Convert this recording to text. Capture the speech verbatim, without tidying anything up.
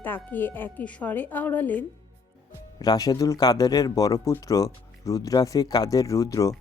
তাকিয়ে একই স্বরে আওড়ালেন, রাশেদুল কাদেরের বড় পুত্র রুদ্রাফি কাদের রুদ্র।